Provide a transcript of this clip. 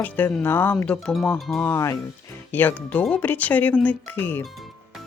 Нам допомагають, як добрі чарівники.